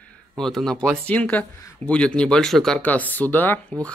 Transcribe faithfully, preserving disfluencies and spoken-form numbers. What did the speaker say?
Вот она, пластинка. Будет небольшой каркас сюда.